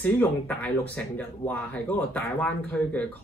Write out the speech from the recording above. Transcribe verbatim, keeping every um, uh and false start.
使用大陸成日話係嗰個大灣區嘅。